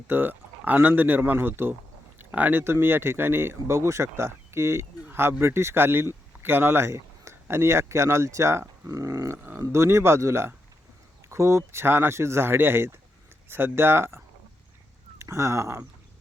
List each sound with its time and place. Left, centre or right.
0.1 s speech: right
9.0 s a sound: right
9.4 s speech: right
9.7 s speech: right
15.2 s speech: right